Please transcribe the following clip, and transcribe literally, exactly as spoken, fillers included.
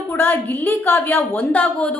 ಕೂಡ ಗಿಲ್ಲಿ ಕಾವ್ಯ ಒಂದಾಗೋದು.